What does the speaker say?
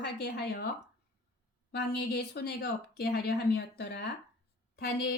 하게 하여 왕에게 손해가 없게 하려 함이었더라. 다니엘.